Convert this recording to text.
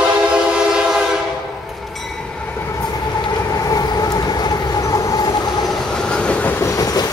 (no speech)